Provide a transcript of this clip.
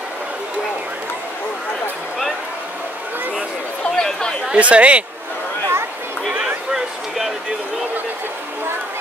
Isa eh. First, we got to do the Wilderness Explorer.